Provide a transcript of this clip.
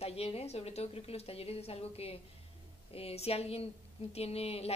Talleres, sobre todo creo que los talleres es algo que si alguien tiene la